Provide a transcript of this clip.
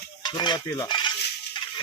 सुरुवातीला.